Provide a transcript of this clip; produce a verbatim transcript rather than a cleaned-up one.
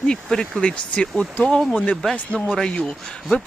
Перекличці у тому небесному раю. Ви.